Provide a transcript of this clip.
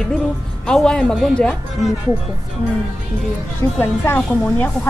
Vidudu au haya magonjwa ya mlipuko. Ndio. Shukrani sana kwa maoni yako.